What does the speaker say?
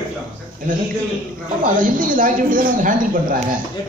என்ன சார்? ஆமாம், அந்த இல்லீகல் ஆக்டிவிட்டி தான் அவங்க ஹேண்டில் பண்ணுறாங்க.